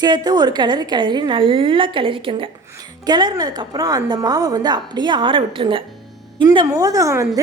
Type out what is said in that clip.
சேர்த்து ஒரு கிளறி கிளறி நல்லா கிளறிக்கங்க. கிளறினதுக்கப்புறம் அந்த மாவை வந்து அப்படியே ஆற விட்டுருங்க. இந்த மோதகம் வந்து